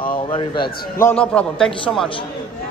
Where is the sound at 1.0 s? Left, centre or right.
Centre.